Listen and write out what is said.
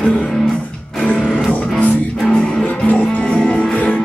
Kerron sinulle totuuden.